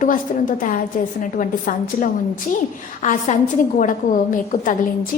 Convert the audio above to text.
వస్త్రంతో తయారు చేసినటువంటి సంచిలో ఉంచి ఆ సంచిని గోడకు మెక్కు తగిలించి.